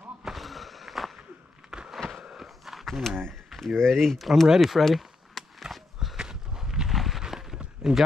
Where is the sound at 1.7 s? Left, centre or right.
Centre.